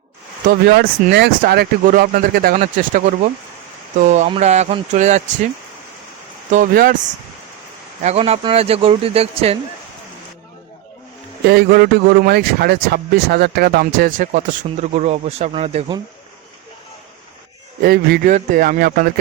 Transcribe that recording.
তো viewers, next আরেকটি গরু আপনাদেরকে দেখানোর চেষ্টা করব। তো আমরা এখন চলে যাচ্ছি। তো ভিউয়ার্স, এখন আপনারা যে গরুটি দেখছেন, এই গরুটি গরু মালিক 26,500 টাকা দাম চেয়েছে। কত সুন্দর গরু, অবশ্যই আপনারা দেখুন। এই ভিডিওতে আমি আপনাদেরকে।